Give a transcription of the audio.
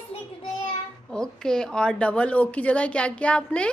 लिख दिया। ओके, और डबल ओ की जगह क्या किया आपने?